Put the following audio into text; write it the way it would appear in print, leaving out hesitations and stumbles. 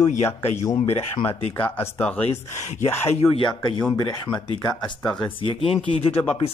या कय्यूम बिरहमतिका अस्तग़ीस, या हय्यु या कय्यूम बिरहमतिका अस्तग़ीस। यकीन कीजिए जब आप इस